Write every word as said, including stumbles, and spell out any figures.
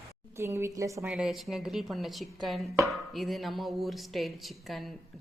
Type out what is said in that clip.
எங்கள் வீட்டில் சமையல் ஆயிடுச்சுங்க. கிரில் பண்ண சிக்கன், இது நம்ம ஊர் ஸ்டைல் சிக்கன்.